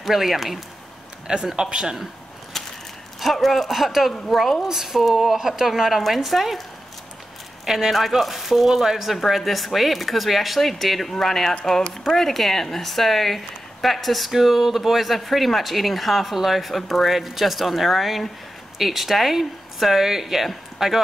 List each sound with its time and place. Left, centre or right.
0.0 s a woman's voice: centre
1.2 s speech: centre
2.5 s a sound: centre
3.2 s a woman's voice: centre
4.6 s a woman's voice: centre
7.6 s a woman's voice: centre